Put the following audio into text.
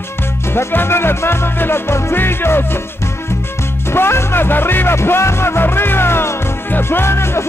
Sacando las manos de los bolsillos. Palmas arriba, palmas arriba. Que suene, que